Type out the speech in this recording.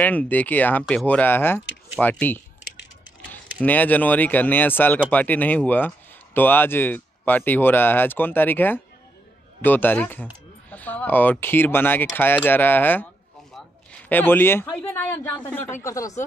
Friend देखिए यहाँ पे हो रहा है पार्टी। नया जनवरी का नया साल का पार्टी नहीं हुआ तो आज पार्टी हो रहा है। आज कौन तारीख है? 2 तारीख है। और खीर बना के खाया जा रहा है। ए बोलिए।